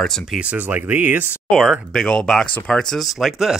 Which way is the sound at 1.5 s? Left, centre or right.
Centre.